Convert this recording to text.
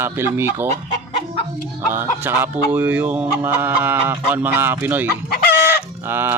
Pilmico. Tsaka po yung kuwan mga Pinoy.